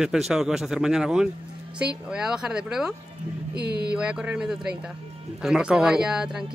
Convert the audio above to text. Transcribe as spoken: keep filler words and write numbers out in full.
¿Has pensado qué vas a hacer mañana con él? Sí, voy a bajar de prueba y voy a correr metro treinta. ¿Te has marcado algo? Vaya tranquilo.